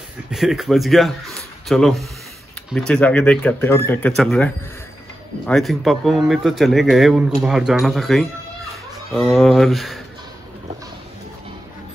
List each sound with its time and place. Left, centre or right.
0.3 s speech: centre
5.5 s speech: centre